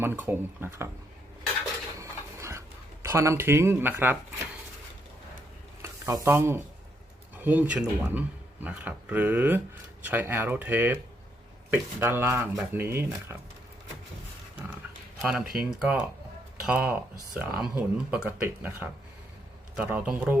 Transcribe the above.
มั่นคงนะครับ ท่อน้ำทิ้งนะครับ เราต้อง หุ้มฉนวนนะครับ หรือใช้ Aero Tape ปิดด้านล่างแบบนี้นะครับ ท่อน้ำทิ้งก็ท่อสามหุนปกตินะครับ แต่เราต้องรู